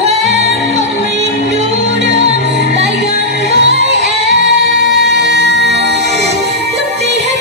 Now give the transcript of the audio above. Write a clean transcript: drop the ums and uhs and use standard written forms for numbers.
Mình đu đưa lại gần với em. Lúc đi hết.